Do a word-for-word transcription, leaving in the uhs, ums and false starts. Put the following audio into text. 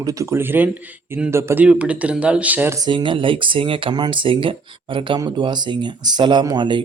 முடித்துக்கொள்கிறேன். இந்த பதிவு பிடித்திருந்தால் ஷேர் செய்யுங்க, லைக் செய்யுங்க, கமெண்ட் செய்யுங்க, மறக்காமல் துவா செய்யுங்க. அஸ்ஸலாமு அலைக்கும்.